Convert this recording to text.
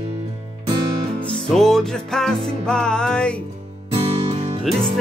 Soldiers passing by, listening.